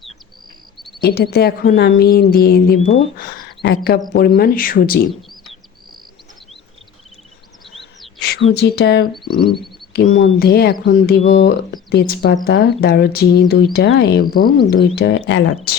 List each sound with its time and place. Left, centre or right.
1.0 s a woman's voice: left
8.4 s speech: left
9.2 s speech: centre
9.9 s a woman's voice: left